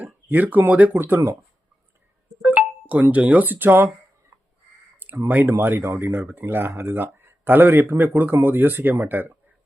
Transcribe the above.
இருக்கும் போதே கொடுத்துடணும். கொஞ்சம் யோசித்தோம் மைண்டு மாறிடும் அப்படின்னு பார்த்தீங்களா? அதுதான் தலைவர் எப்பவுமே கொடுக்கும் போது யோசிக்க மாட்டார்.